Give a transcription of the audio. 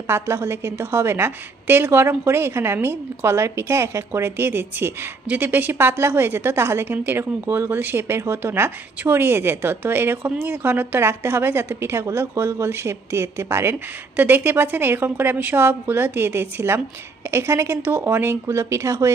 পাতলা হলে কিন্তু হবে না। তেল গরম করে এখানে আমি কলার পিঠা এক এক করে দিয়ে দিচ্ছি। যদি বেশি পাতলা হয়ে যেত তাহলে কিন্তু এরকম গোল গোল শেপের হতো না, ছড়িয়ে যেত। তো এরকমই ঘনত্ব রাখতে হবে যাতে পিঠাগুলো গোল গোল শেপ দিতে পারেন। তো দেখতে পাচ্ছেন এরকম করে আমি সবগুলো দিয়ে দিয়েছিলাম। এখানে কিন্তু অনেকগুলো পিঠা হয়ে